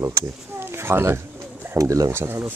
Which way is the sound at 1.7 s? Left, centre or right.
Right.